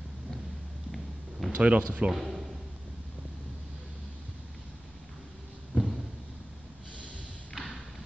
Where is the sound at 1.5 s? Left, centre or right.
Right.